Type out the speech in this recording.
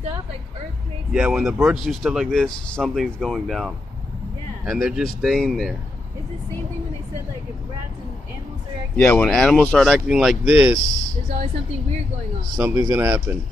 Stuff like earthquakes. Yeah, when the birds do stuff like this, something's going down. Yeah. And they're just staying there. It's the same thing when they said like if rats and animals start acting. Yeah, when animals start acting like this, there's always something weird going on. Something's going to happen.